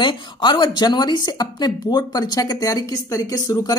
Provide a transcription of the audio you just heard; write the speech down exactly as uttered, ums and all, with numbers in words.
और वह जनवरी से अपने बोर्ड परीक्षा की तैयारी किस तरीके से शुरू करें।